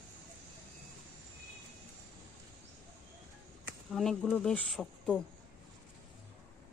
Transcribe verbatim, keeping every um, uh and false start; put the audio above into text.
অনেকগুলো বেশ শক্ত।